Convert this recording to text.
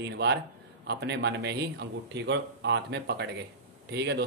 3 बार अपने मन में ही अंगूठी को हाथ में पकड़ के, ठीक है दोस्तों।